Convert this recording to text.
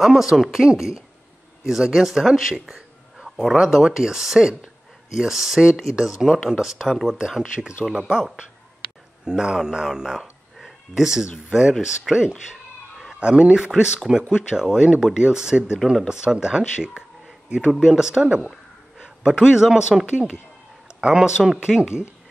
Amason Kingi is against the handshake, or rather what he has said he does not understand what the handshake is all about. Now, this is very strange. I mean, if Chris Kumekucha or anybody else said they don't understand the handshake, it would be understandable. But who is Amason Kingi? Amason Kingi